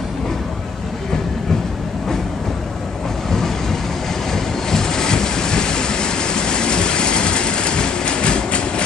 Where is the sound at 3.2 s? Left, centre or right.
Centre; by 8.8 s left.